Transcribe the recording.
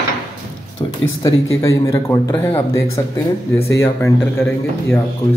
तो इस तरीके का ये मेरा क्वार्टर है, आप देख सकते हैं। जैसे ही आप एंटर करेंगे ये आपको।